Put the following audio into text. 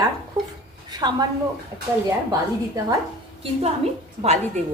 আর খুব সামান্য একটা লেয়ার বালি দিতে হয়, কিন্তু আমি বালি দেব।